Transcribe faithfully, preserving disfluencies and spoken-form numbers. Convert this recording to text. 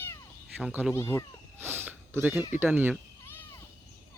সংখ্যালঘু ভোট। তো দেখেন, এটা নিয়ে।